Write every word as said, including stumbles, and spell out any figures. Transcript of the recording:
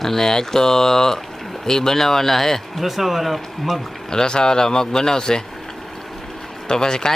અને આજ તો એ બનાવવાના હે. રસાવાળા મગ. રસાવાળા મગ બનાવશે. તો પછી કાંઈ.